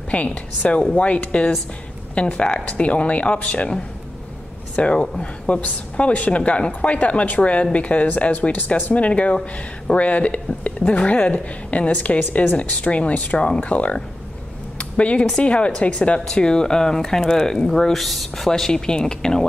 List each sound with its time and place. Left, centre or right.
0.1 s a woman's voice: left
8.9 s a woman's voice: left